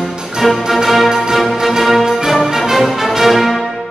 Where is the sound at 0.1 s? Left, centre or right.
Centre.